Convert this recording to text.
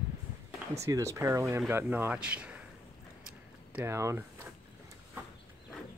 You can see this Parallam got notched down.